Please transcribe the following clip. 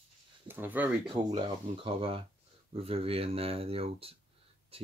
A very cool album cover with Vivian there, the old.